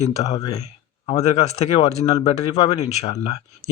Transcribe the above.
কিনতে হবে। আমাদের কাছ থেকে অরিজিনাল ব্যাটারি পাবেন ইনশাআল্লাহ।